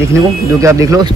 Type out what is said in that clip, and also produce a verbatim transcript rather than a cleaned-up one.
देखने को, जो कि आप देख लो।